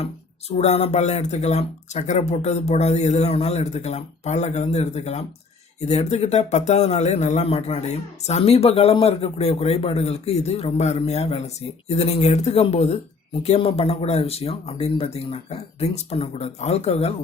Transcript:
சூடான பாலில் எடுத்துக்கலாம், சர்க்கரை போட்டது போடாது எதில் வேணாலும் எடுத்துக்கலாம், பாலில் கலந்து எடுத்துக்கலாம். இதை எடுத்துக்கிட்டால் 10வது நாளே நல்லா மாற்றம் அடையும். சமீப காலமாக இருக்கக்கூடிய குறைபாடுகளுக்கு இது ரொம்ப அருமையாக வேலை செய்யும். இதை நீங்கள் எடுத்துக்கும் போது முக்கியமாக பண்ணக்கூடாத விஷயம் அப்படின்னு பார்த்தீங்கன்னாக்கா ட்ரிங்க்ஸ் பண்ணக்கூடாது, ஆல்கஹால்.